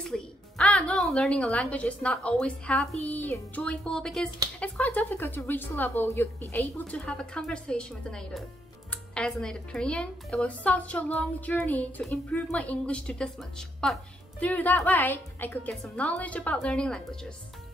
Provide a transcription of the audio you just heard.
I know learning a language is not always happy and joyful because it's quite difficult to reach the level you'd be able to have a conversation with a native. As a native Korean, it was such a long journey to improve my English to this much, but through that way, I could get some knowledge about learning languages.